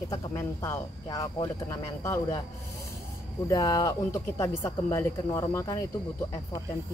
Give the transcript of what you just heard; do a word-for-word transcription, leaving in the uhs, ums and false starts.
Kita ke mental ya. Kalau udah kena mental, udah udah untuk kita bisa kembali ke normal kan itu butuh effort yang.